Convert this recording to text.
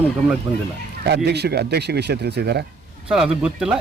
ಗಮನಕ್ಕೆ ಬಂದಿಲ್ಲ. ಅಧ್ಯಕ್ಷ ವಿಷಯ ತಿಳಿಸಿದ್ದಾರೆ? ಸರ್, ಅದು ಗೊತ್ತಿಲ್ಲ.